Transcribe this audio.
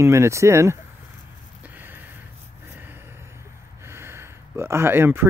Minutes in, but I am pretty